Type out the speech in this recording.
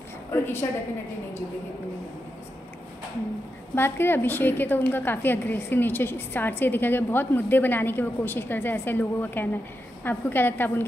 और ईशा डेफिनेटली नहीं जीतेगी, इतनी मैं गारंटी के साथ। बात करें अभिषेक की तो उनका काफ़ी aggressive nature start से दिखा गया, बहुत मुद्दे बनाने की वो कोशिश करते हैं, ऐसे लोगों का कहना है। आपको क्या लगता है, आप उनके?